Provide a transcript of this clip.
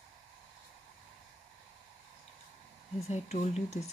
As I told you, this